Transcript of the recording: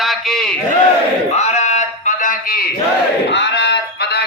Ki Bharat Mata Ki Bharat Mata.